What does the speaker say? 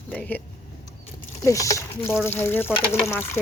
দেখে বেশ বড় সাইজের কতগুলো মাছ।